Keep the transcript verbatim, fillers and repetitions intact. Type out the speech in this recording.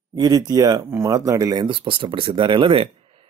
ಈ ರೀತಿಯ ಮಾತನಾಡಿಲ್ಲ ಎಂದು ಸ್ಪಷ್ಟಪಡಿಸಿದ್ದಾರೆ. ಅಲ್ಲದೆ.